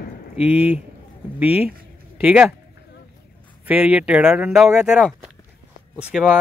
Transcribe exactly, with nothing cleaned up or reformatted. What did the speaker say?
E B, ठीक है। फिर ये टेढ़ा डंडा हो गया तेरा। उसके बाद।